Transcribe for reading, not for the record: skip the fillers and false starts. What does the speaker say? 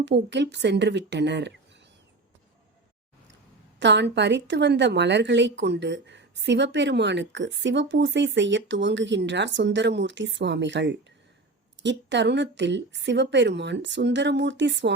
போக்கில் சென்றுவிட்டனர். தான் பறித்து வந்த மலர்களைக் கொண்டு சிவபெருமானுக்கு சிவபூசை செய்யத் துவங்குகின்றார் சுந்தரமூர்த்தி சுவாமிகள். இத்தருணத்தில் சிவபெருமான் சுந்தரமூர்த்தி.